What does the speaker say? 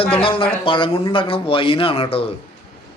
എന്തുകൊണ്ടാണ് പഴം കൊണ്ടുണ്ടാക്കണ വൈനാണ് കേട്ടോ അത്.